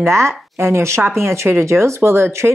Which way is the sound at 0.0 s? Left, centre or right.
Right.